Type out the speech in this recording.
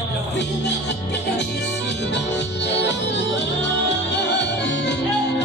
Vida.